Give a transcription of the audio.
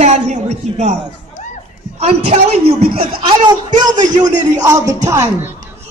Stand here with you guys. I'm telling you because I don't feel the unity all the time.